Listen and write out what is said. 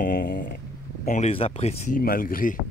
On les apprécie malgré.